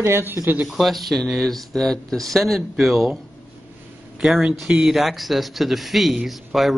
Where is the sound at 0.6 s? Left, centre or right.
Centre.